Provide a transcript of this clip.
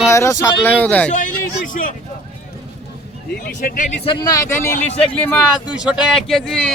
ভাইরা সাপ্লাইও দেয়। ইলিশের ইলিশের না, দেন ইলিশ এগুলি মাছ 200 টাকা কেজি।